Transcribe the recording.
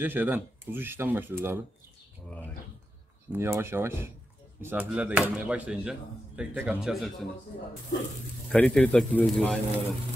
Şeyden, kuzu şişten başlıyoruz abi. Vay. Şimdi yavaş yavaş misafirler de gelmeye başlayınca tek tek atacağız hepsini. Kaliteli takılıyoruz diyorsun. Aynen öyle.